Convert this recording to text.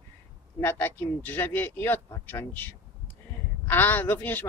na takim drzewie i odpocząć. A również